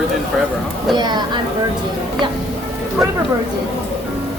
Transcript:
Virgin forever, huh? Yeah, I'm virgin. Yeah, forever virgin.